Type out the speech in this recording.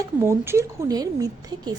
এক মন্ত্রীর খুনের মিথ্যে কেস।